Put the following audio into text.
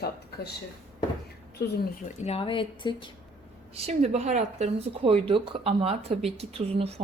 Tatlı kaşığı tuzumuzu ilave ettik. Şimdi baharatlarımızı koyduk ama tabii ki tuzunu